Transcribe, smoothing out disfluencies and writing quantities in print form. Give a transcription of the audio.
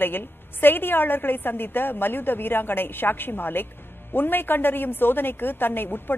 நிலையில் செய்தியாளர்களை சந்தித்த மல்யுத்த வீராங்கனை சாக்ஷி மாலிக் உண்மை கண்டறியும் சோதனைக்கு தன்னை உட்படுத்த.